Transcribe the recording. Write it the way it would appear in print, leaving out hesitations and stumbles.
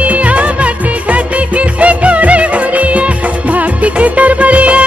ବାଟେ ଘାଟେ କେତେ କରେ ହୁରିଆ, ଭାବ ଟିକେ ତାର।